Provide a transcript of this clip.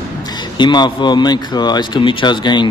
Հիմա մենք այսինքն միջազգային։